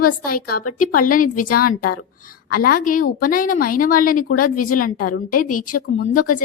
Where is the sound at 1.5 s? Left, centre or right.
Left.